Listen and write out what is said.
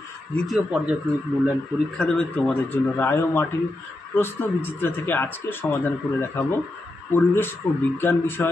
দ্বিতীয় পর্যায়ক্রমিক মূল্যায়ন পরীক্ষা দেবে, তোমাদের জন্য রায় ও মার্টিন প্রশ্ন বিচিত্রা থেকে আজকে সমাধান করে দেখাবো পরিবেশ ও বিজ্ঞান বিষয়।